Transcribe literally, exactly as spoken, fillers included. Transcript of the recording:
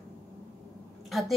Haddii.